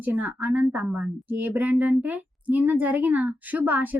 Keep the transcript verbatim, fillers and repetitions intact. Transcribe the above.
అనంత్ అంబానీ. ఏ brand అంటే నిన్న జరిగిన శుభ్ ఆశీర్వాద్.